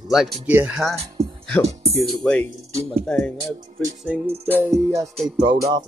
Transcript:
Like to get high, get away and do my thing every single day. I stay throwed off.